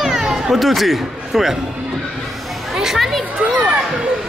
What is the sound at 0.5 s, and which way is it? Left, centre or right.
Speech, centre.